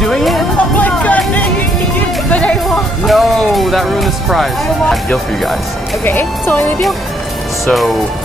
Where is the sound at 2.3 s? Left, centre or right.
Left.